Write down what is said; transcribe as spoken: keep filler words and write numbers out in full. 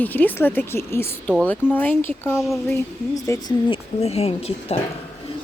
І крісла такі, і столик маленький кавовий. Мені здається, мені легенький так.